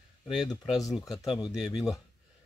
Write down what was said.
Redu prazilluka tamo gdje je bilo.